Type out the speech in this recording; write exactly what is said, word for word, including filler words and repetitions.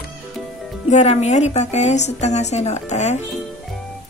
Garamnya dipakai setengah sendok teh.